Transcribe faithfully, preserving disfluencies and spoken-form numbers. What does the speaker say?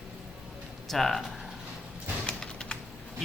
자.